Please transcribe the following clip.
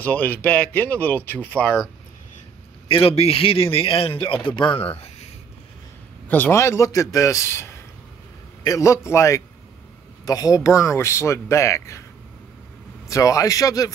Is back in a little too far, it'll be heating the end of the burner. Because when I looked at this, it looked like the whole burner was slid back. So I shoved it.